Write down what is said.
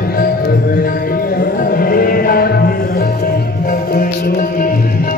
खबरिया। हे राधे राधे।